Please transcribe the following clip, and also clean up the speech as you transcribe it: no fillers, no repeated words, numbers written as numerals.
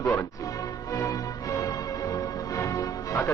Виборців.